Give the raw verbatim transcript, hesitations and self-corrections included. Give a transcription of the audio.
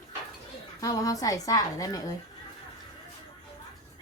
เฮาว่าเฮาใส่ซ่าเลยได้ไหมเอ้ย